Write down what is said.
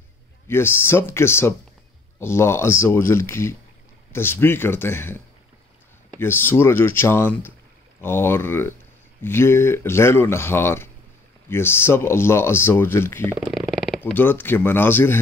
ये सब के सब अल्लाह अज़्ज़ा वजल की तस्बीह करते हैं। ये सूरज और चांद और ये लैलो नहार, ये सब अल्लाह अज़्ज़ा वजल की कुदरत के मनाजिर हैं।